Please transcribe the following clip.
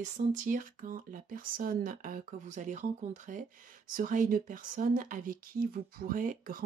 Sentir quand la personne que vous allez rencontrer sera une personne avec qui vous pourrez grandir.